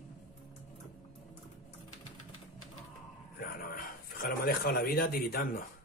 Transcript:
No, no, fijaros, me ha dejado la vida tiritando.